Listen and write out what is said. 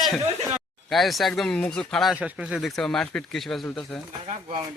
Guys, একদম মুখ চুখ ফাড়া শেষ করেছে, দেখতে পাবো মারপিট কি সেবা চলতেছে।